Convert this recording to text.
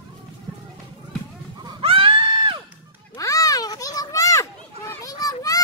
Na, nakatingog na! Nakatingog na!